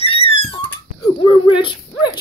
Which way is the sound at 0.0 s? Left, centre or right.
Left.